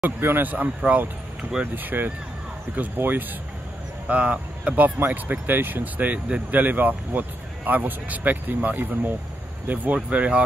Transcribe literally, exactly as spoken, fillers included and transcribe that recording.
Look, be honest, I'm proud to wear this shirt because boys, uh, above my expectations, they, they deliver what I was expecting, but even more. They've worked very hard.